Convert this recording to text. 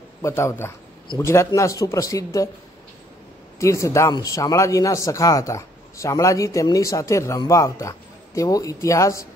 બતાવતા. ગુજરાતના સુપ્રસિદ્ધ તીર્થધામ શામળાજીના સખા હતા. શામળાજી તેમની સાથે રમવા આવતા. તેઓ ઇતિહાસ.